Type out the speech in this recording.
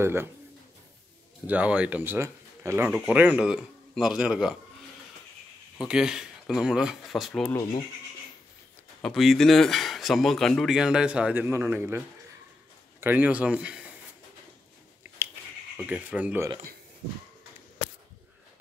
ഇല്ല, Java items എല്ലാം ഉണ്ട്, കുറേ ഉണ്ട്, അത് നിറഞ്ഞെടുക്കുക. ഓക്കെ, അപ്പോൾ നമ്മൾ ഫസ്റ്റ് ഫ്ലോറിൽ വന്നു. അപ്പോൾ ഇതിന് സംഭവം കണ്ടുപിടിക്കാനുണ്ടായ സാഹചര്യം എന്ന് പറഞ്ഞിട്ടുണ്ടെങ്കിൽ കഴിഞ്ഞ ദിവസം, ഓക്കെ, ഫ്രണ്ടിൽ വരാം.